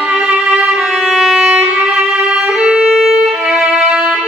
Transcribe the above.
(no speech)